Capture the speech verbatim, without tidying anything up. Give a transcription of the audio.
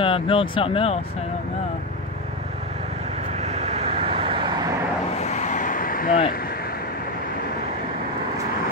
Uh, build something else, I don't know. But.